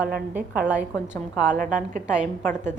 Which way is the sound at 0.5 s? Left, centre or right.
Centre.